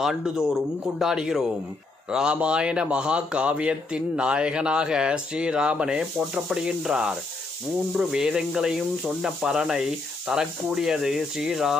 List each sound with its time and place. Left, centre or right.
0.2 s a man's voice: centre